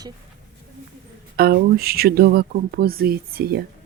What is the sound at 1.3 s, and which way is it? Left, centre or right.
Speech, right.